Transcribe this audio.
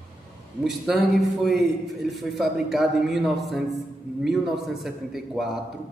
O Mustang foi fabricado em 1974.